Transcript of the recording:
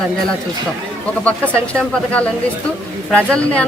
అందేలా చూస్తాం. ఒక పక్క సంక్షేమ పథకాలు అందిస్తూ ప్రజల్ని.